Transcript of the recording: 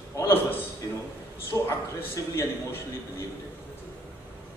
All of us, so aggressively and emotionally believed in.